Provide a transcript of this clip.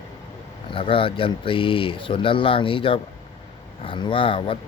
แล้วก็ยันตรีส่วนด้านล่างนี้จะ อ่านว่าวัด